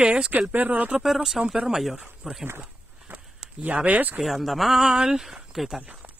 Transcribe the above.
Que es que el otro perro sea un perro mayor, por ejemplo. Ya ves que anda mal, qué tal.